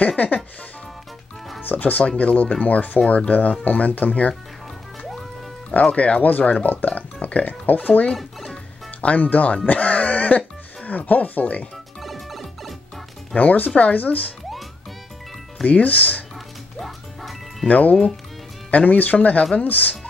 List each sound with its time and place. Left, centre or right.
1.6 s speech: left
5.7 s speech: left
6.2 s speech: left
7.0 s speech: left
8.2 s music: centre
9.0 s speech: left
12.0 s music: centre
13.4 s speech: left
15.6 s speech: left
16.7 s music: centre
17.6 s speech: left